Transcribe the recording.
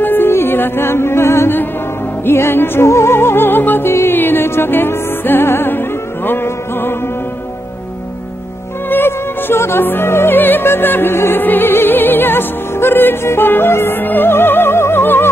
Az életemben ilyen csókot én csak egyszer kaptam. Egy csoda szép verőfényes rügyfakasztó.